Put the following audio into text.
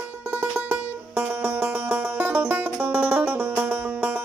(no speech)